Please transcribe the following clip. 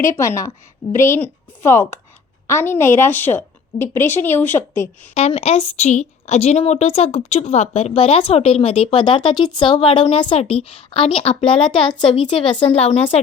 चिडचिडेपणा, brain fog आणि नैराश्य, डिप्रेशन येऊ शकते. MSG अजिनोमोटोचा गुपचूप वापर बऱ्याच हॉटेलमध्ये पदार्थाची चव वाढवण्यासाठी आणि आपल्याला त्या चवीचे व्यसन लावण्यासाठी.